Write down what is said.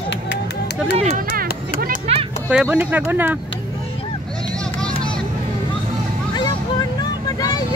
Sabi ni. Si Bunik na. Kuya Bunik naguna. Ayaw ko no, padayon.